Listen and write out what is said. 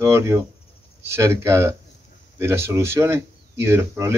Cerca de las soluciones y de los problemas.